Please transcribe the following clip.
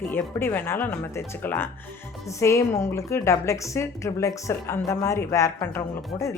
எப்படி வேணாலும் நம்ம தைச்சிக்கலாம். சேம் உங்களுக்கு XX, XXL அந்த மாதிரி வேர் பண்ணுறவங்களுக்கு கூட இதில்.